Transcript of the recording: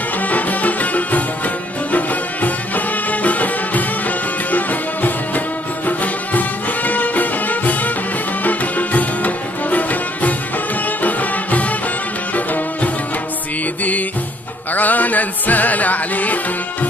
سيدي رانا نسأل عليكم.